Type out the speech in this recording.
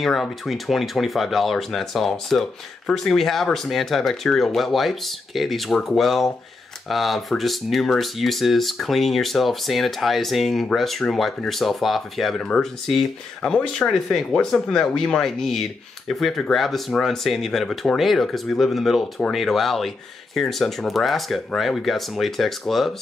Around between $20 and $25, and that's all. So first thing we have are some antibacterial wet wipes. Okay, these work well for just numerous uses, cleaning yourself, sanitizing, restroom, wiping yourself off if you have an emergency. I'm always trying to think what's something that we might need if we have to grab this and run, say in the event of a tornado, because we live in the middle of Tornado Alley here in central Nebraska, right? We've got some latex gloves.